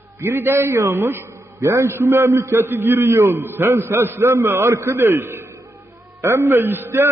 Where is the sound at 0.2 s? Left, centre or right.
Right.